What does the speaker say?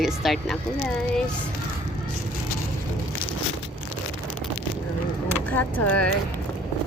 Start na ako, guys. Gawin kong cutter.